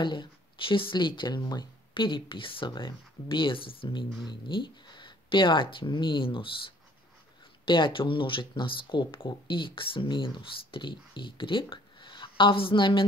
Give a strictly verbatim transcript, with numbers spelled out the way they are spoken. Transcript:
Числитель мы переписываем без изменений. пять минус пять умножить на скобку х минус три игрек, а в знаменателе